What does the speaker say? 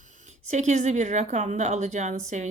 8'li bir rakamda alacağınız sevinç.